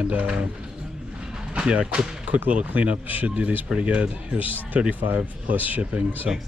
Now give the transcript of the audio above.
And yeah, quick little cleanup should do these pretty good. Here's 35 plus shipping. So.